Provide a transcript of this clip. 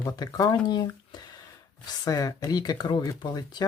Ватикані. Все, ріки крові полетять.